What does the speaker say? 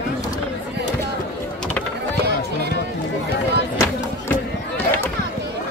Ah, sono arrivati.